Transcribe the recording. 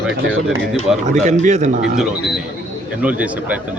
Invite చేయడం జరిగింది. వారు కూడా ఇందులో దీన్ని ఎన్రోల్ చేసే ప్రయత్నం.